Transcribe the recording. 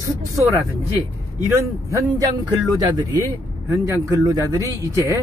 숙소라든지 이런 현장 근로자들이 이제.